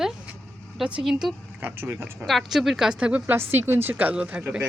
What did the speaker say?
এটা হচ্ছে কিন্তু কারচুপির কাজ করা, কারচুপির কাজ থাকবে, প্লাস সিকোয়েন্সের কাজও থাকবে।